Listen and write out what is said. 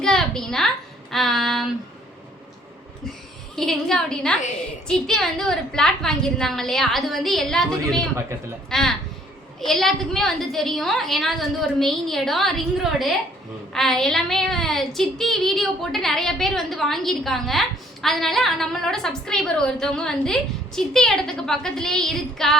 அப்படின்னா எங்கே அப்படின்னா சித்தி வந்து ஒரு பிளாட் வாங்கியிருந்தாங்க இல்லையா, அது வந்து எல்லாத்துக்குமே பக்கத்தில் எல்லாத்துக்குமே வந்து தெரியும். ஏன்னா அது வந்து ஒரு மெயின் இடம், ரிங் ரோடு. எல்லாமே சித்தி வீடியோ போட்டு நிறைய பேர் வந்து வாங்கியிருக்காங்க. அதனால நம்மளோட சப்ஸ்கிரைபர் ஒருத்தவங்க வந்து சித்தி இடத்துக்கு பக்கத்துலேயே இருக்கா.